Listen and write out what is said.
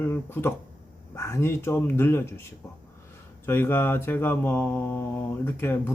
구독 많이 좀 늘려주시고, 제가 뭐 이렇게.